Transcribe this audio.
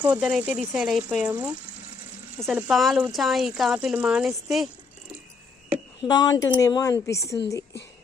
వద్దని అయితే డిసైడ్ అయిపోయాము. అసలు పాలు, చాయ్, కాఫీలు మానేస్తే బాగుంటుందేమో అనిపిస్తుంది.